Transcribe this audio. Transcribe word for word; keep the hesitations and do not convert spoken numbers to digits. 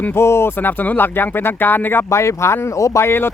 ผู้สนับสนุนหลักอย่างเป็นทางการนะครับใบพันโอใบรถ